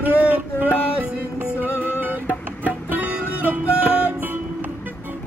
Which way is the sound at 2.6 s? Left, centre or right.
Right.